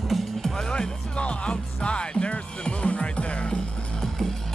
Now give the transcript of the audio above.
By the way, this is all outside. There's the moon right there.